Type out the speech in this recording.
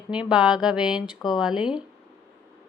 బాగా వేయించుకోవాలి.